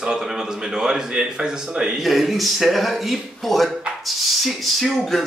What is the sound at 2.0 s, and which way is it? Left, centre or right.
Speech, centre.